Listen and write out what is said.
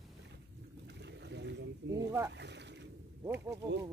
Ini Pak.